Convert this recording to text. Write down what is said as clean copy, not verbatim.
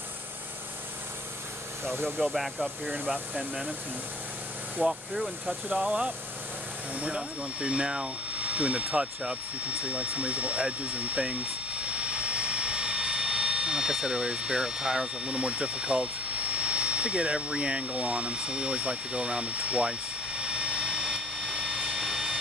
So he'll go back up here in about 10 minutes and walk through and touch it all up. And we're going through now, doing the touch-ups. You can see like some of these little edges and things. And like I said earlier, these bare tiles are a little more difficult to get every angle on them, so we always like to go around them twice.